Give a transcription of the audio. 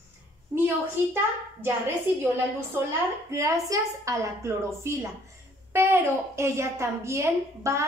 Mi hojita ya recibió la luz solar gracias a la clorofila, pero ella también va